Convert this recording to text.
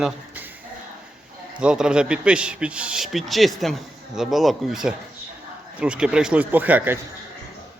Завтра вже підчистим, забалакуюся. Трошки прийшлось похекать.